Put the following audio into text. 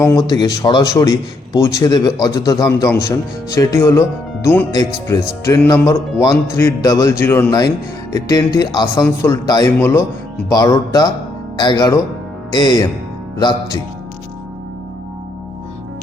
থেকে সরাসরি পৌঁছে দেবে অযোধ্যা ধাম জংশন, সেটি হলো দুন express, train number 13009। এই ট্রেনটির আসানসোল টাইম হলো 12টা 11 AM রাত্রি।